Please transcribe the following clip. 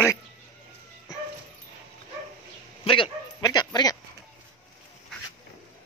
Balik. Balik nga. Balik nga. Balik nga.